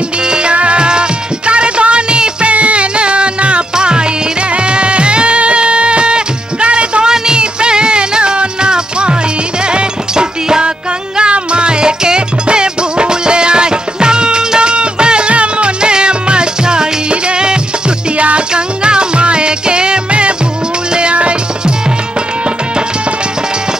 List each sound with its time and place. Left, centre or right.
0.3 s music: right